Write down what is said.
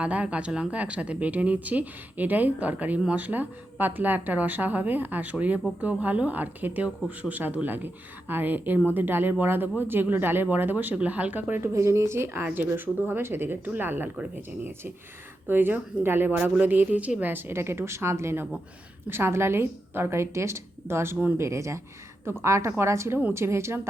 আদা আর কাঁচা লঙ্কা একসাথে বেটে নিচ্ছি। এটাই তরকারির মশলা। পাতলা একটা রসা হবে আর শরীরের পক্ষেও ভালো আর খেতেও খুব সুস্বাদু লাগে। আর এর মধ্যে ডালের বড়া দেবো। যেগুলো ডালের বড়া দেবো সেগুলো হালকা করে একটু ভেজে নিয়েছি, আর যেগুলো শুধু হবে সেদিকে একটু লাল লাল করে ভেজে নিয়েছি। তো এই যে ডালের বড়াগুলো দিয়ে দিয়েছি, ব্যাস এটাকে একটু সাঁতলে নেবো। সাঁতলালেই তরকারির টেস্ট 10 গুণ বেড়ে যায়। তো আরেকটা কড়া ছিল, উচ্ছে ভেজেছিলাম।